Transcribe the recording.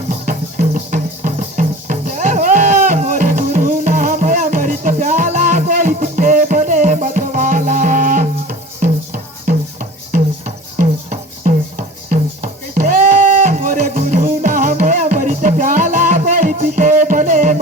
जय हो। मोरे गुरु नाम अमृत प्याला, कोई पीके बने मतवाला। कैसे? मोरे गुरु नाम अमृत प्याला, कोई पीके बने।